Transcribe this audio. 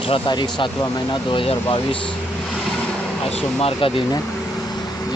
18 तारीख 7वां महीना 2022, आज सोमवार का दिन है।